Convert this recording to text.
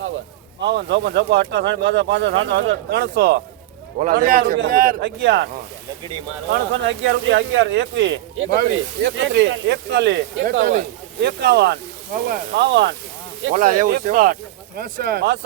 52, 54, 56, 58, 60, 62, 65, 7, 300. ઓલા જેવું છે. 11, 311 રૂપિયા, 11, 21, 31, 41, 51, 52, ઓલા જેવું છે. 61, 62.